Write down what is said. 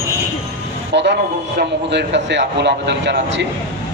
প্রধান উপদেষ্টা মহোদয়ের কাছে আকুল আবেদন জানাচ্ছি।